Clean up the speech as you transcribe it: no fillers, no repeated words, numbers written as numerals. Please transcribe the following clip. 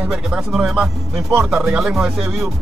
ver qué están haciendo los demás, no importa, regálenos ese view.